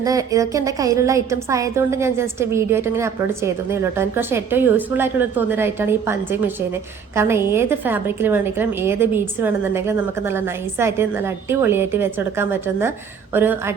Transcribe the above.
ഇതൊക്കെ എന്റെ കയ്യിലുള്ള ഐറ്റംസ് ആയതുകൊണ്ട് ഞാൻ ജസ്റ്റ് വീഡിയോ ആയിട്ട് ഇങ്ങനെ അപ്ലോഡ് ചെയ്തതേ ഉള്ളൂ കേട്ടോ. എനിക്ക് പക്ഷേ ഏറ്റവും യൂസ്ഫുൾ ആയിട്ടുള്ള തോന്നിയൊരു ഐറ്റമാണ് ഈ പഞ്ചിങ് മെഷീൻ. കാരണം ഏത് ഫാബ്രിക്കിൽ വേണമെങ്കിലും ഏത് ബീഡ്സ് വേണമെന്നുണ്ടെങ്കിലും നമുക്ക് നല്ല നൈസായിട്ട് നല്ല അടിപൊളിയായിട്ട് വെച്ചെടുക്കാൻ പറ്റുന്ന ഒരു